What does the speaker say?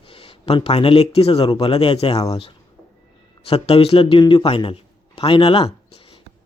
पण फायनल 31,000 रुपयाला द्यायचा आहे हा वासरू. 27ला देऊन देऊ फायनल, फायनल हा.